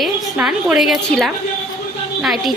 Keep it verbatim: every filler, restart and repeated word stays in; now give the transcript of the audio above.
স্নান করে গেছিলাম, নাইটি।